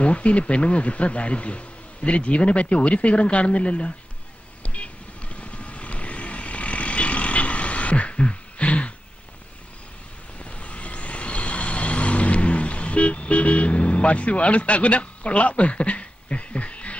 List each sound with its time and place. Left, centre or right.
0.0 s a man's voice: left
4.6 s vehicle: left
10.4 s vehicle: left